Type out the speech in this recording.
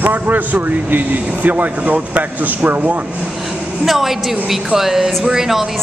Progress, or you feel like it's back to square one? No, I do, because we're in all these